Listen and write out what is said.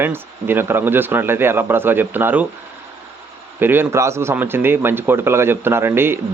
Friends, దీని యొక్క రంగు చూసుకున్నట్లయితే ఎర్ర బ్రస్గా చెప్తున్నారు. పెరువియన్ క్రాస్కు సంబంధించింది మంచి కోడిపిల్లగా చెప్తున్నారండి.